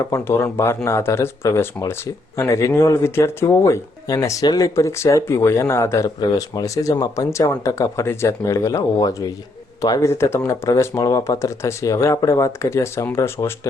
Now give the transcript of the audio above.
પણ ધોરણ 12ના આધારે જ પ્રવેશ મળશે અને રિન્યુઅલ વિદ્યાર્થીઓ હોય એને છેલ્લી પરીક્ષા આપી હોય એના આધારે પ્રવેશ મળશે, જેમાં 55% ફરજિયાત મેળવેલા હોવા જોઈએ. તો આવી રીતે તમને પ્રવેશ મળવાપાત્ર થશે. હવે આપણે વાત કરીએ સમરસ હોસ્ટેલ.